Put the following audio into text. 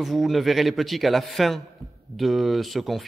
Vous ne verrez les petits qu'à la fin de ce confinement.